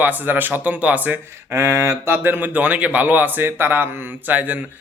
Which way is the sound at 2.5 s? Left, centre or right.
Right.